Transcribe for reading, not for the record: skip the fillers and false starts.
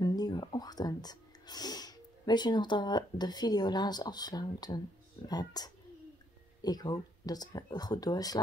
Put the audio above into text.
Een nieuwe ochtend. Weet je nog dat we de video laatst afsluiten met: ik hoop dat we goed doorslapen.